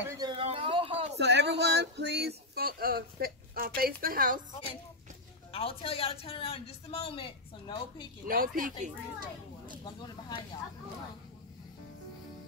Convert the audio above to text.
So everyone, please face the house. And I'll tell y'all to turn around in just a moment. So no peeking. No peeking. I'm doing it behind y'all.